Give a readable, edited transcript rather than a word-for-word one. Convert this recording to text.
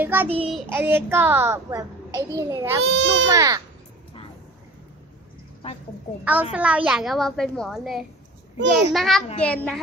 ก็ดีอันนี้ก็แบบไอ้นี่เลยนะนุ่มมาก ใช่ ฟาดกลมๆ เอาสเราอยากเอามาเป็นหมอนเลย เย็นนะครับ เย็นนะ